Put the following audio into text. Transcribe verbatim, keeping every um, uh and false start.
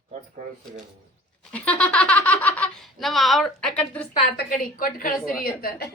Cut ಕಳಿಸ್ರಿ. ನಮ್ಮ ಅವ್ರ ಆ ಕಡೆ ತಿರ್ಸ್ತಾ ಆತ ಕಡೆ ಕೊಟ್ಟು ಕಳಿಸ್ರಿ ಅಂತ.